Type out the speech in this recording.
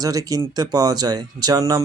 বাজারে কিনতে পাওয়া যায়, যার নাম।